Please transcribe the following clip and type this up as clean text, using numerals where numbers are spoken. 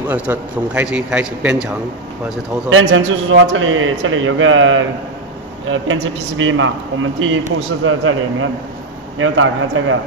从开始编程或者是操作。编程就是说这里有个编辑 PCB 嘛，我们第一步是在这里面，要打开这个。